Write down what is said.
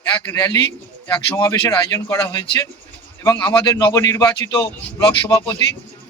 এক র্যালি, এক সমাবেশের আয়োজন করা হয়েছে এবং আমাদের নবনির্বাচিত ব্লক সভাপতি